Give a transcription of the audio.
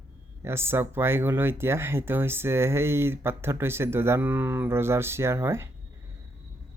ইয়াত চাওক, পাই গ'লো এতিয়া। সেইটো হৈছে, সেই পাথৰটো হৈছে দদান ৰজাৰ চেয়াৰ হয়।